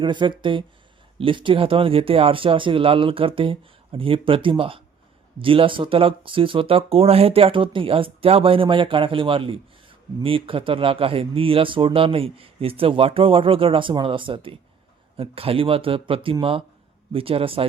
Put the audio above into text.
इकडे फेकते, लिपस्टिक हातामध्ये घेते, आरशा असे लाल लाल करते. आणि हे प्रतिमा, जिला स्वतःला स्वतः कोण आहे ते आठवत नाही, आज त्या बाईने माझ्या कानाखाली मारली. मी खतरनाक आहे, मी हिला सोडणार नाही, हिचं वाटोळ वाटोळ करणं असं म्हणत असतात ते. आणि खाली मात्र प्रतिमा बिचारा.